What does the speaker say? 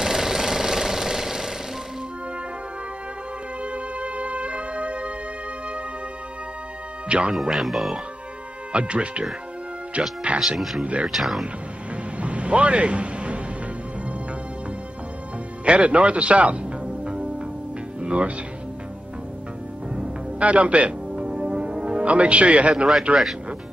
John Rambo, a drifter, just passing through their town. Morning! Headed north or south? North. Now jump in. I'll make sure you head in the right direction, huh?